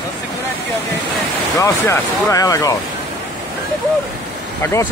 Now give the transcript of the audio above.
Segura aqui, alguém. Gláucia, segura ela, Gláucia. A Gláucia.